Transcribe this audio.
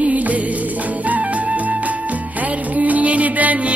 Her gün yeniden.